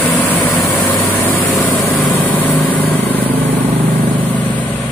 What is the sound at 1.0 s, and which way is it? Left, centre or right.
Vehicle, left.